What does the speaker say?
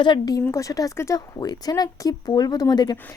আচ্ছা, ডিম কষাটা আজকে যা হয়েছে না, কি বলবো তোমাদেরকে।